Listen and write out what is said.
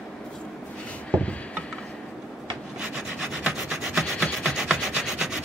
(no speech)